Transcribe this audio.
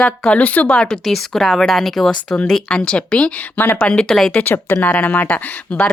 కలుసుబాటు తీసుకురావడానికి వస్తుంది అని చెప్పి మన పండితులైతే చెప్తున్నారనమాట.